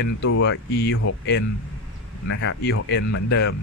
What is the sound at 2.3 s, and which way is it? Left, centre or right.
Speech, left.